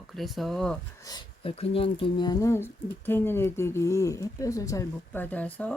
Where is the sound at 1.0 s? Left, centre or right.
Centre.